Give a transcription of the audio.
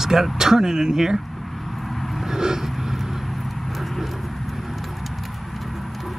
Got it turning in here.